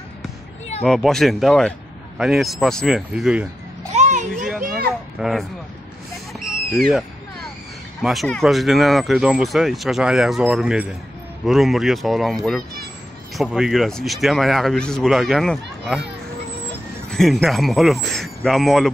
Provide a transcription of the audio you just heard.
Mana boshlang, давай. Они спортсмен videoga. Videoga nimaga? Ha. Iya. Mana shu упражнения ni qiladigan bo'lsa, hech qachon oyog'ingiz og'rimaydi. Bir umrga sog'lom bo'lib, chopib yurasiz. Ishda ham oyog'i yursangiz bo'lar ekan-ku. Ha? Dam olib, dam olib.